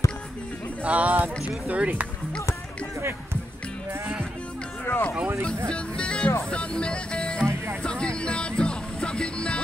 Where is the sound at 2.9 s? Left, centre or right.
Right.